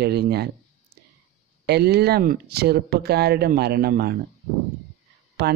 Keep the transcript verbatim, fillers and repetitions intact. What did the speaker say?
കഴിഞ്ഞാൽ എല്ലാം ചെറുപ്പക്കാരുടെ മരണമാണ്.